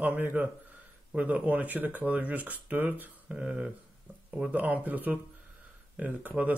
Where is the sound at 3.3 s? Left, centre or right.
Right.